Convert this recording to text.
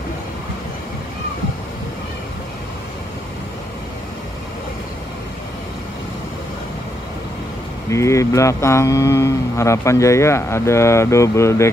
Di belakang Harapan Jaya ada double deck.